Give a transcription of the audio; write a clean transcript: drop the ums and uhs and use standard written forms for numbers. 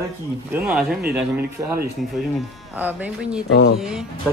Aqui. Eu não, a Jamília que fez a lista, não foi, Jamília? Ó, bem bonito aqui.